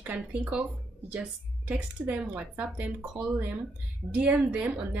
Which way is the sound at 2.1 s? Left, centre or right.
Right.